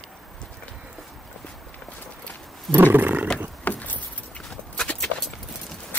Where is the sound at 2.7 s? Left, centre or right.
Right.